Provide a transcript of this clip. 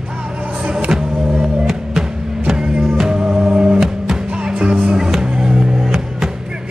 How does it go?